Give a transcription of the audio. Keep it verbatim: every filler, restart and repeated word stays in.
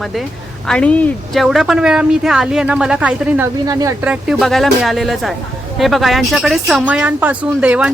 मध्ये आणि जेवढ्या पण वेळा मी इथे आली आहे ना, मला काहीतरी नवीन आणि अट्रॅक्टिव्ह बघायला मिळालेलंच आहे. हे बघा, यांच्याकडे समयांपासून देवां.